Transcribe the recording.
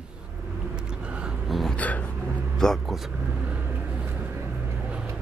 Вот так вот.